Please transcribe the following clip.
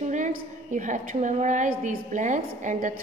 Students, you have to memorize these blanks and the